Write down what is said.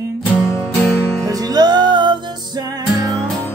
'Cause you love the sound.